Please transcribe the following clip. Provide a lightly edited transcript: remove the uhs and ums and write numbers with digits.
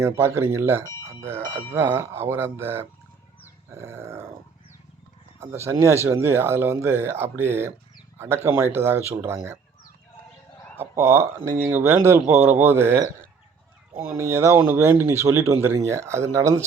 பார்க்குறீங்கல்ல, அதுதான் அவர் அந்த அந்த சன்னியாசி வந்து அதில் வந்து அப்படியே அடக்கமாயிட்டதாக சொல்கிறாங்க. அப்போ நீங்கள் இங்கே வேண்டுதல் போகிற போது நீங்கள் ஏதாவது ஒன்று வேண்டி நீங்கள் சொல்லிட்டு வந்துடுறீங்க, அது நடந்துச்சு.